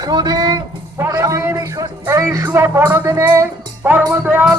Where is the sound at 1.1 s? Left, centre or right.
Right.